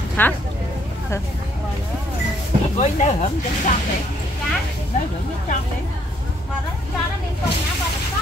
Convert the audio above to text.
ហ៎ អង្គុយនៅរឹងចឹងចង់ទេនៅរឹងចង់ទេ។